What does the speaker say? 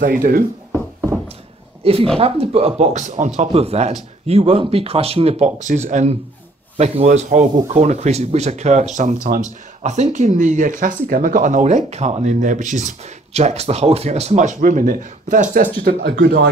They do. If you happen to put a box on top of that, you won't be crushing the boxes and making all those horrible corner creases which occur sometimes. I think in the Classicam, I've got an old egg carton in there, which is jacks the whole thing. There's so much room in it, but that's just a good